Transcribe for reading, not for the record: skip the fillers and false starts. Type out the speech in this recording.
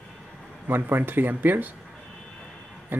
1.3 amperes. And